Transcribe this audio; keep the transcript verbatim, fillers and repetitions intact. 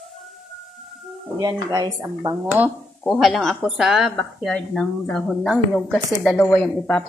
Ayan guys, ang bango. Kuha lang ako sa backyard ng dahon ng nyug kasi dalawa yung ipapa.